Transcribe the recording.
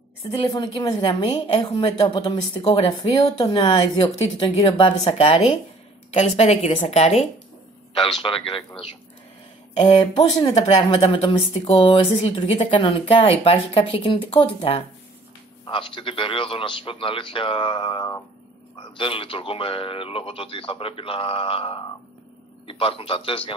Στην τηλεφωνική μας γραμμή έχουμε από το μισθητικό γραφείο τον ιδιοκτήτη, τον κύριο Μπάμπη Σακάρη. Καλησπέρα, κύριε Σακάρη. Καλησπέρα, κύριε Κινέζου. Πώς είναι τα πράγματα με το μισθητικό, εσείς λειτουργείτε κανονικά, υπάρχει κάποια κινητικότητα; Αυτή την περίοδο, να σας πω την αλήθεια, δεν λειτουργούμε λόγω του ότι θα πρέπει να υπάρχουν τα τεστ για